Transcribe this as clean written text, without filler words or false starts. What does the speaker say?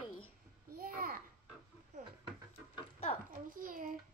Yeah. Oh, I'm here.